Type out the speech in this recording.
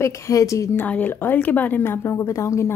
है जी नारियल ऑयल के बारे में आप लोगों को बताऊंगी।